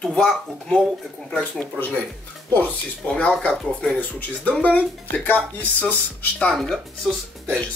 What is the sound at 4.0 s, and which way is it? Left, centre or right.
Speech, left.